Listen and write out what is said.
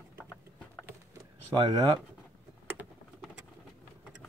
Slide it up.